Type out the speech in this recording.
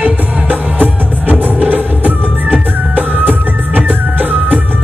(no speech)